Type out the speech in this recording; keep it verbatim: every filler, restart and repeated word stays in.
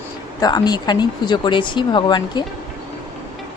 তো আমি এখানেই পুজো করেছি ভগবানকে।